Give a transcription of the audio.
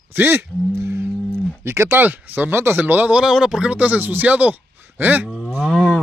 ¿Sí? ¿Y qué tal? ¿No andas enlodado ahora? ¿Ahora por qué no te has ensuciado? ¿Eh?